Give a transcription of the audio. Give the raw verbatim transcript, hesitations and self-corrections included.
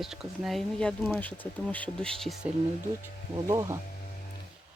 З неї. Ну, я думаю, що це тому, що дощі сильно йдуть, волога.